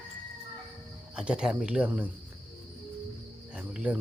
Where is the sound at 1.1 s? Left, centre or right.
Centre.